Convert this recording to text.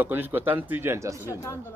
Conosco tanti gente a Sardegna.